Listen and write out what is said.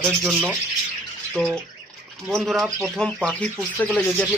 জন্য। তো বন্ধুরা, প্রথম পাখি পুষতে গেলে যদি আপনি